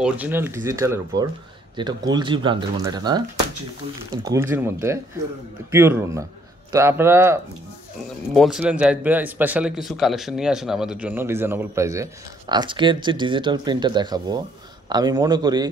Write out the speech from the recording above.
Original ডিজিটালের উপর, যেটা গুলজি ব্র্যান্ডের মধ্যে, এটা না গুলজির মধ্যে পিওর রুনা। তো আপনারা বলছিলেন জাহিদ ভাইয়া স্পেশালি কিছু কালেকশন নিয়ে আসেন আমাদের জন্য রিজনেবল প্রাইসে। আজকের যে ডিজিটাল প্রিন্টটা দেখাবো, আমি মনে করি।